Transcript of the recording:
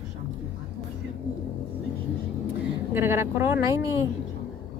Gara-gara corona ini.